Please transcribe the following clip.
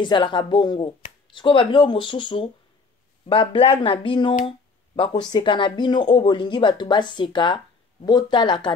Ezalaka bongo. Sikoyo babiloko mosusu, bablague na bino, bakoseka na bino oyo bolingi bato baseka, botalaka.